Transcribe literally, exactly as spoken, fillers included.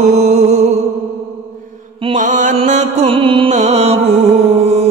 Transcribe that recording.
మానకున్నావు.